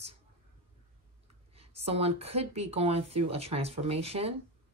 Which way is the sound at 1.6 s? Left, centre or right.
Centre.